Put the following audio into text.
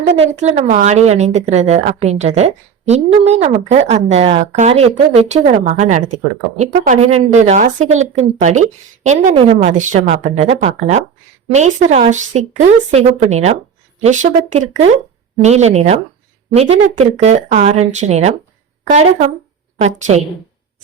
அந்த நேரத்துல நம்ம ஆடை அணிந்துக்கிறது அப்படின்றது இன்னுமே நமக்கு அந்த காரியத்தை வெற்றிகரமாக நடத்தி கொடுக்கும். இப்ப 12 ராசிகளுக்கு படி எந்த நிறம் அதிர்ஷ்டம் அப்படின்றத பார்க்கலாம். மேச ராசிக்கு சிகப்பு நிறம், ரிஷபத்திற்கு நீல நிறம், மிதுனத்திற்கு ஆரஞ்சு நிறம், கடகம் பச்சை.